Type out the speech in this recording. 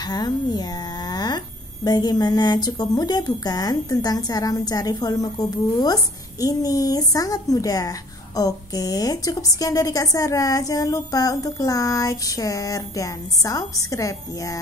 Paham ya? Bagaimana, cukup mudah bukan tentang cara mencari volume kubus? Ini sangat mudah. Oke, cukup sekian dari Kak Sarah. Jangan lupa untuk like, share, dan subscribe ya.